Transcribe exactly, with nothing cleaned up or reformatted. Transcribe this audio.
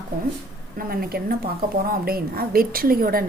நம்ம இன்றைக்கி என்ன பார்க்க போகிறோம் அப்படின்னா, வெற்றிலையோட.